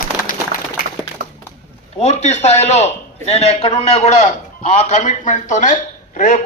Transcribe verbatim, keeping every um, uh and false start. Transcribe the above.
పూర్తి స్థాయిలో నేను ఎక్కడున్నా కూడా ఆ కమిట్మెంట్ తోనే రేపు.